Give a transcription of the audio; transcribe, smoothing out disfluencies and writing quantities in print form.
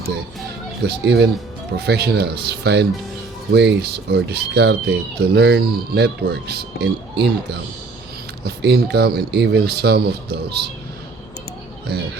Because even professionals find ways or diskarte to learn networks and income and even some of those. Ayan.